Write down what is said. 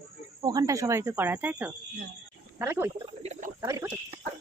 ওখানটা সবাইকে করায়, তাই তো?